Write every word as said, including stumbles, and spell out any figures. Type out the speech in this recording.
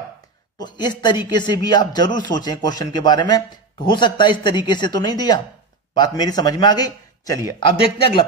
तो इस तरीके से भी आप जरूर सोचें क्वेश्चन के बारे में, हो सकता है इस तरीके से तो नहीं दिया। बात मेरी समझ में आ गई। चलिए अब देखते हैं अगला।